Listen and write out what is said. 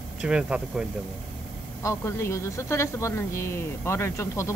주변에서 다 듣고 있는데 뭐. 아, 근데 요즘 스트레스 받는지 말을 좀 더듬.